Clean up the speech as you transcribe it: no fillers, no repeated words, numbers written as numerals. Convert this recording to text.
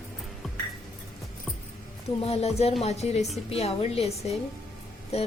तुम्हाला जर माझी रेसिपी आवडली असेल तर